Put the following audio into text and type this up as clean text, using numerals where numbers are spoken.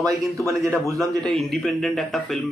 সবাই কিন্তু মানে যেটা বুঝলাম যেটা ইন্ডিপেন্ডেন্ট একটা ফিল্ম।